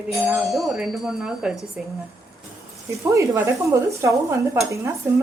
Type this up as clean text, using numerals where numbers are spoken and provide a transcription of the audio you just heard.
வந்து ஒரு 2-3 நாள் கழித்து செய்யுங்க. இப்போது இது வதக்கும் போது ஸ்டவ் வந்து பார்த்திங்கன்னா சிம்மில்.